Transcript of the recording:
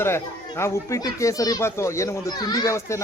ಆ ಉಪ್ಪಿಟ್ಟು ಕೇಸರಿ ಬಾತು ಏನು ಒಂದು ತಿಂಡಿ ವ್ಯವಸ್ಥೆ.